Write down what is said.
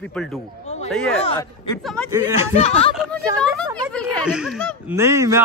People do. सही है। समझ आप मुझे नॉर्मल पीपल कह रहे हैं, मतलब नहीं, मैं।